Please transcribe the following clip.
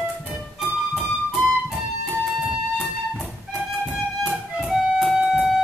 (no speech)